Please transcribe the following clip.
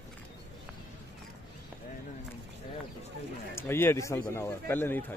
ये एडिशनल बना हुआ है, पहले नहीं था।